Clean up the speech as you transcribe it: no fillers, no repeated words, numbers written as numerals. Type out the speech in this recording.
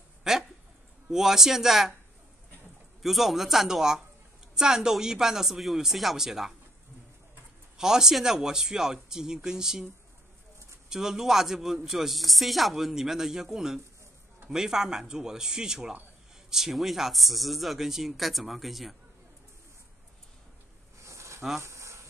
哎，我现在比如说我们的战斗啊，战斗一般的是不是用 C# 写的？好，现在我需要进行更新，就说 Lua 这部分就 C# 部分里面的一些功能没法满足我的需求了，请问一下，此时这更新该怎么样更新？啊？